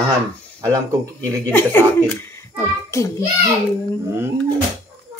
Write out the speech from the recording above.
Alam kong kikiligin ka sa akin. Kiligin.